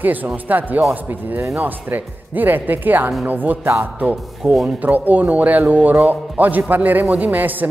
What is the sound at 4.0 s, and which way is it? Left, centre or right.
Speech, right.